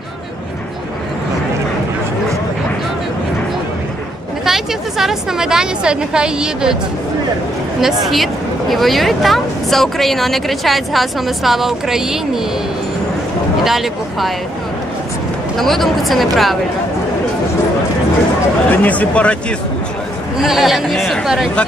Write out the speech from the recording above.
Нехай ті, хто зараз на Майдані сидять, нехай їдуть на схід і воюють там за Україну, а не кричать з гаслами "Слава Україні" і далі бухають. Ну, на мою думку, це неправильно. Ты не сепаратист, случайно? Ні, я не сепаратист.